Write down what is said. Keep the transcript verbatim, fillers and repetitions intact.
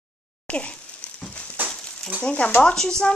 Okay. You think I bought you something?